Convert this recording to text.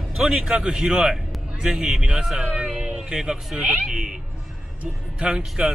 とにかく広い。ぜひ皆さん、計画するとき、短期間。